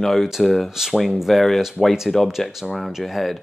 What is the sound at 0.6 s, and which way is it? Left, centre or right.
Speech, centre.